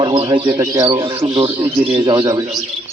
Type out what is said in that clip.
মনে হয় যে এটাকে আরো সুন্দর এগিয়ে নিয়ে যাওয়া যাবে।